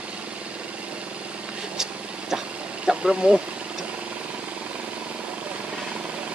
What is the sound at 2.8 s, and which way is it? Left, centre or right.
Speech, right.